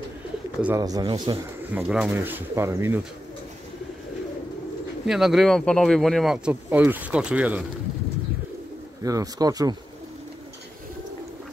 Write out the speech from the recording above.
To zaraz zaniosę. Nagramy jeszcze parę minut. Nie nagrywam, panowie, bo nie ma co. O, już wskoczył jeden. Jeden wskoczył.